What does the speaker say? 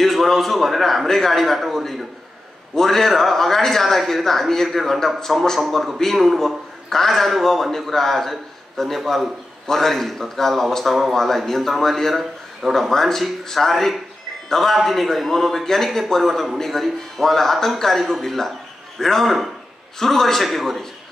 News बनाउँछु भनेर हाम्रै गाडीबाट ओर्लिनु, ओर्लिएर अगाडि जाँदाखेरि त हामी 1-1.5 घन्टासम्म सम्पर्क विहीन हुनुभयो। कहाँ जानुभयो भन्ने कुरा आएछ त नेपाल प्रहरीले तत्काल अवस्थामा उहाँलाई नियन्त्रणमा लिएर एउटा मानसिक शारीरिक दबाब दिने गरी, मनोवैज्ञानिक नै परिवर्तन हुने गरी उहाँलाई आतङ्ककारीको भिल्ला भिडाउन सुरु गरिसकेको रहेछ।